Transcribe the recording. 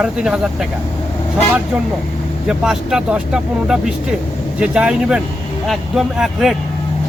3500 টাকা সবার জন্য। যে 5টা 10টা 15টা 20টে যে যাই নেবেন একদম এক রেট।